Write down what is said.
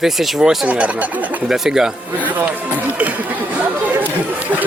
Тысяч 8, наверное. Дофига.